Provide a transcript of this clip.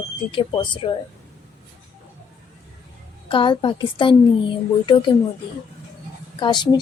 শক্তিকে প্রশ্রয়। কাল পাকিস্তান নিয়ে বৈঠকে মোদি। কাশ্মীর।